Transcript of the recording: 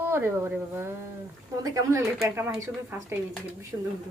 রে বাবা রে বাবা। তোমাদের কেমন লাগলো প্র্যাঙ্কটা? আমার হিসেবে ফার্স্ট টাইম হয়েছে, হেবি সুন্দর।